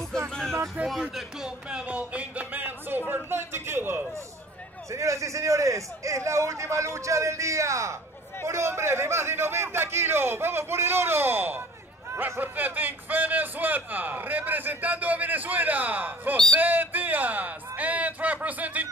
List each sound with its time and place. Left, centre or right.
0.3 s music: centre
0.8 s a man's voice: right
1.1 s speech: centre
1.9 s a sound: right
3.1 s speech: right
4.9 s a man's voice: right